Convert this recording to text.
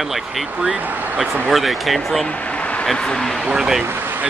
Like Hatebreed, like from where they came from and from where they.